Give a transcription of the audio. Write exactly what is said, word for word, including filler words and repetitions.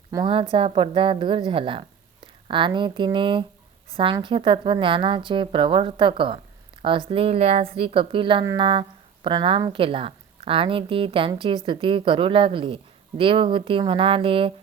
मोहाचा पडदा दूर झाला आणि तिने सांख्यतत्त्वज्ञानाचे प्रवर्तक असलेल्या श्रीकपिलांना प्रणाम केला आणि ती त्यांची स्तुती करू लागली. देवहूती म्हणाले.